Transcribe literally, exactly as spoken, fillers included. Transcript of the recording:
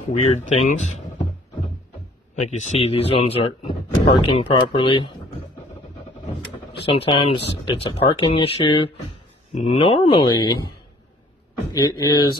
Weird things. Like you see, these ones aren't parking properly. Sometimes it's a parking issue. Normally, it is.